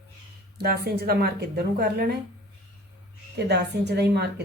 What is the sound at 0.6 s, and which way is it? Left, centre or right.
A woman's voice, right.